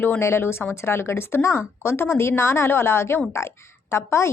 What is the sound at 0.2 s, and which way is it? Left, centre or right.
A woman's voice, left.